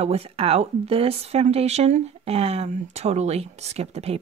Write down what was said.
Without this foundation, totally skip the paper.